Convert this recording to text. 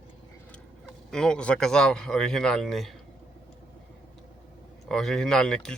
Ну, заказав оригінальне.